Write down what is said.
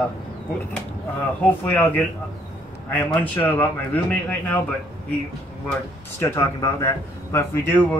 Hopefully I'll get... I am unsure about my roommate right now, but we're still talking about that. But if we do,